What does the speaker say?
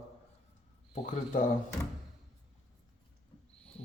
pokryta.